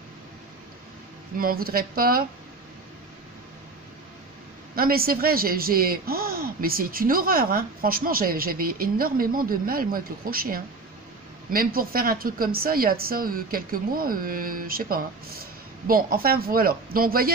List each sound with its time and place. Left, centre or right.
1.4 s speech: right
4.7 s speech: right